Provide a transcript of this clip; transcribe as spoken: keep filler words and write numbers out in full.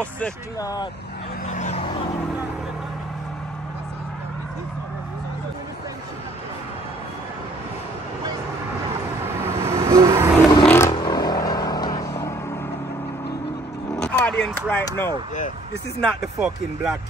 Audience right now. Yeah. This is not the fucking Black.